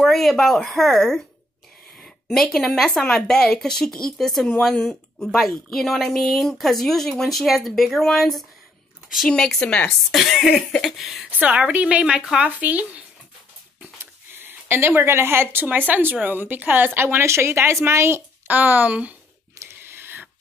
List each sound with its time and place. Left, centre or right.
0.0 s speech: centre
2.2 s speech: centre
9.6 s speech: centre
10.1 s speech: centre
11.3 s a woman's voice: right
12.4 s a woman's voice: right
14.3 s speech: right
18.5 s a woman's voice: right
19.6 s a sound: right